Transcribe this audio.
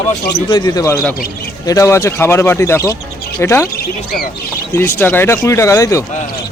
দুটোই দিতে পারবে। দেখো এটাও আছে খাবার বাটি, দেখো এটা 30 টাকা। 30 টাকা, এটা 20 টাকা, তাই তো? হ্যাঁ।